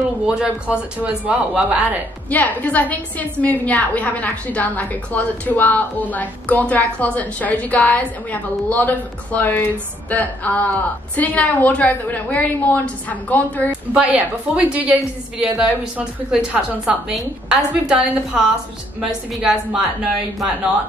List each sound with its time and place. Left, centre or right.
0.3 s a woman's voice: centre
2.2 s a woman's voice: centre
13.9 s a woman's voice: centre